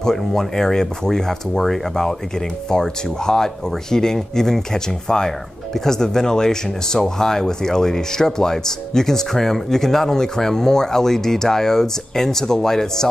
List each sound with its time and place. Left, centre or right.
0.0 s speech: centre